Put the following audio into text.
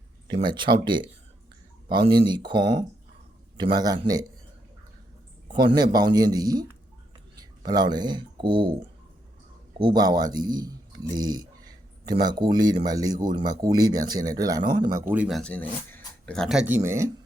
ဒီမှာ6 1ပေါင်းခြင်းဒီခွန်ဒီမှာက2ခွန်2ပေါင်းခြင်းဒီဘယ်လောက်လဲ9 9ပါဝါဒီ4ဒီမှာ9 4ဒီမှာ4 9ဒီမှာ9 4ပြန်ဆင်းတယ်တွေ့လားနော်ဒီမှာ9 4ပြန်ဆင်းတယ်တခါထပ်ကြည့်မယ်။